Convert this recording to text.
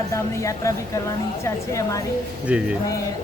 ધામની યાત્રા બી કરવાની ઈચ્છા છે અમારી. જી જી. અને.